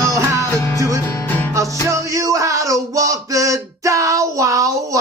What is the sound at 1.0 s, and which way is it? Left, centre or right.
Music, left.